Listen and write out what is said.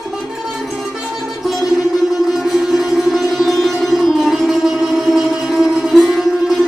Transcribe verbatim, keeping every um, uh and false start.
(no speech)